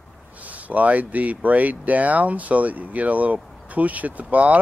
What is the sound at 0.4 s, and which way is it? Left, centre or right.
Speech, right.